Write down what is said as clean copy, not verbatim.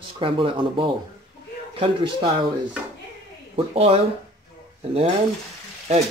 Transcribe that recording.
Scramble it on a bowl. Country style is put oil and then egg.